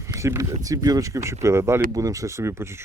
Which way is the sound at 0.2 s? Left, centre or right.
Right.